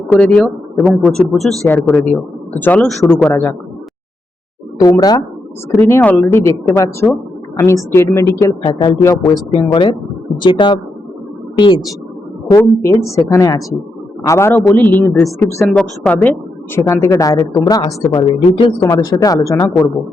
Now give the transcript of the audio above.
করে দিও এবং প্রচুর প্রচুর শেয়ার করে দিও। তো চলো শুরু করা যাক। তোমরা স্ক্রিনে অলরেডি দেখতে পাচ্ছ, আমি state medical faculty of West বেঙ্গলের যেটা page, home page, সেখানে আছি। আবারও বলি, link description box পাবে, সেখান থেকে ডাইরেক্ট তোমরা আসতে পারবে। ডিটেলস তোমাদের সাথে আলোচনা করব।